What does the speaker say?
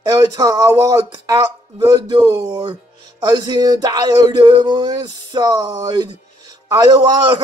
Every time I walk out the door, I see a dire devil inside. I don't want to.